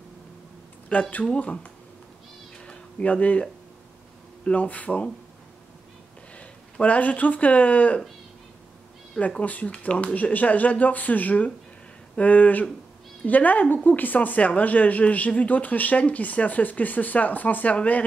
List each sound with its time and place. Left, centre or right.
1.2 s speech: left
2.6 s a sound: left
4.5 s speech: left
6.3 s speech: left
9.2 s speech: left